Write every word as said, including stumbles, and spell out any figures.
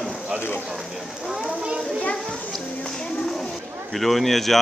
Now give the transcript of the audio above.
Hadi bakalım gel. Güle oynayacağım.